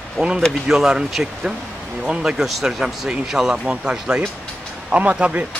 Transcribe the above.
Onun da videolarını çektim. Onu da göstereceğim size inşallah montajlayıp. Ama tabii.